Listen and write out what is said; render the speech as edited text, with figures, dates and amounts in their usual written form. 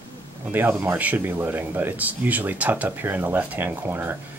Well, the album art should be loading, but it's usually tucked up here in the left-hand corner.